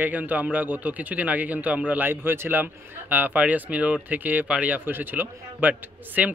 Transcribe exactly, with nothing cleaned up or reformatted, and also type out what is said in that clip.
কিন্তু আমরা গত কিছুদিন আগে কিন্তু আমরা লাইভ হয়েছিলাম, ফারিয়াস মিরর থেকে ফারিয়া আপু এসেছিল, বাট সেম।